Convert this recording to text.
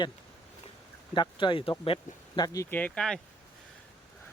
ดักใจตกเบ็ด ดักยีแกใกล้